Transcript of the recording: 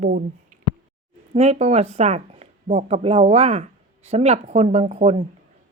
บูรณ์ ในประวัติศาสตร์บอกกับเราว่าสำหรับคนบางคน